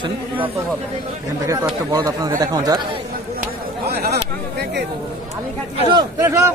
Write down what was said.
এখান থেকে কয়েকটা বলদ আপনাদেরকে দেখানো যাক।